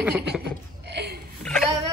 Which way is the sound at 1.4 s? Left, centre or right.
Centre.